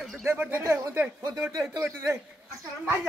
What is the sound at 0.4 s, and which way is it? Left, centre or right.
Speech, right.